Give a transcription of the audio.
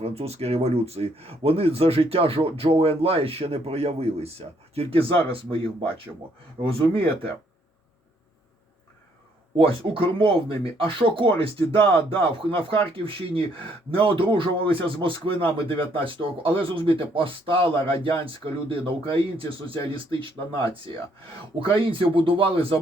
Французької революції. Вони за життя Джоу Енлая ще не проявилися. Тільки зараз ми їх бачимо. Розумієте? Ось, укрмовними. А що користі? Да, на Харківщині не одружувалися з москвинами 19-го року. Але зрозумійте, постала радянська людина. Українці — соціалістична нація. Українці будували за.